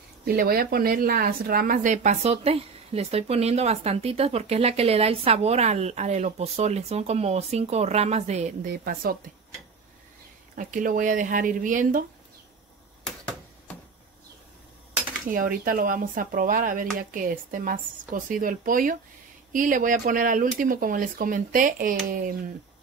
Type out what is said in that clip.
Y le voy a poner las ramas de epazote. Le estoy poniendo bastantitas porque es la que le da el sabor al elopozole. Son como 5 ramas de epazote. Aquí lo voy a dejar hirviendo. Y ahorita lo vamos a probar a ver ya que esté más cocido el pollo. Y le voy a poner al último, como les comenté,